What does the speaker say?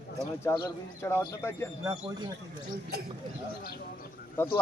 તમે ચાદર બીજી ચડાવવા નતા ગયા ને? ના, કોઈ નથી. તો તું.